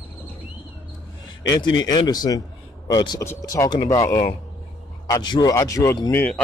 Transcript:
Anthony Anderson talking about I drug men.